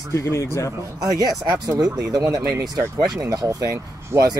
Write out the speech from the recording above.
Could you give me an example? Yes, absolutely. The one that made me start questioning the whole thing was